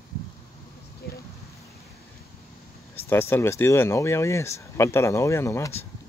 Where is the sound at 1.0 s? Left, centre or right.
Left.